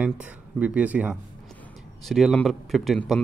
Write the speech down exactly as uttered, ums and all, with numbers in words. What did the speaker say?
Ninth B P S C, हाँ, serial number fifteen.